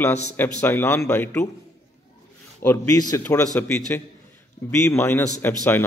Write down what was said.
Plus epsilon by 2 और B से थोड़ा सा पीछे B minus epsilon.